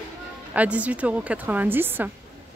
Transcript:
À 18,90 €.